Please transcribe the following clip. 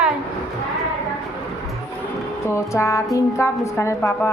তো চা 3 কাপ, মুস্কানের পাপা।